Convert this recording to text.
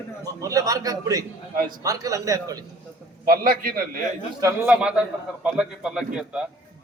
ಮೊದಲೇ ಮಾರ್ಕ್ ಹಾಕ್ಬಿಡಿ, ಮಾರ್ಕಲ್ಲಿ ಅಂಗಡಿ ಹಾಕೊಳ್ಳಿ. ಪಲ್ಲಕ್ಕಿನಲ್ಲಿ ಇಷ್ಟೆಲ್ಲ ಮಾತಾಡ್ತಾರೆ ಸರ್, ಪಲ್ಲಕ್ಕಿ ಪಲ್ಲಕ್ಕಿ ಅಂತ.